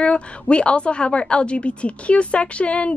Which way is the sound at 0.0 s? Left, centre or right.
Left.